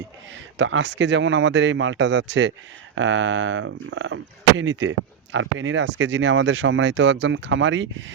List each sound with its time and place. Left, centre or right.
0.6 s speech: right